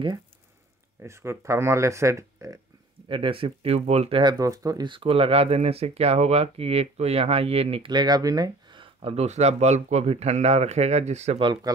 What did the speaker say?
इसको thermal adhesive tube बोलते हैं दोस्तों। इसको लगा देने से क्या होगा कि एक तो यहाँ ये निकलेगा भी नहीं और दूसरा बल्ब को भी ठंडा रखेगा, जिससे बल्ब का।